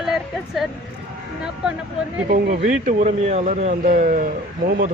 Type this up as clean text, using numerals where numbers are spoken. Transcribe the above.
இருக்கேன் சார். என்ன பண்ண போறேன்? இப்போ உங்கள் வீட்டு உரிமையாளர் அந்த முகமது.